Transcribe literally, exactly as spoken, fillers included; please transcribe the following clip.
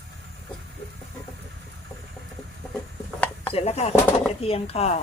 เสร็จแล้วค่ะข้าวผัดกระเทียมค่ะ